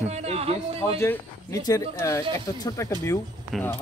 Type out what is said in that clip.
এই গেস্ট হাউসের নিচের একটা ছোট্ট একটা ভিউ।